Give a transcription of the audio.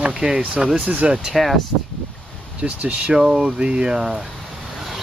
Okay, so this is a test just to show the